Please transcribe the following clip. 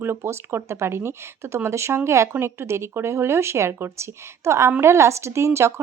Post করতে পারিনি। তো তোমাদের সঙ্গে এখন একটু দেরি করে হলেও শেয়ার করছি। তো আমরা লাস্ট দিন যখন